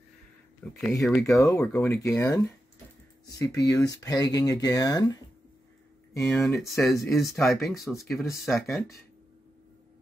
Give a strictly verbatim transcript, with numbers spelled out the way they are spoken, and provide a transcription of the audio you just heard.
Okay, here we go. We're going again. C P U's pegging again. And it says is typing, so let's give it a second.